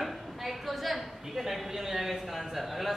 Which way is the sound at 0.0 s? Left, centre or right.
Centre.